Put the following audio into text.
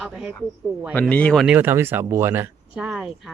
เอาไปให้ผู้ป่วย วันนี้ก็ทำที่สระบัวนะ ใช่ค่ะ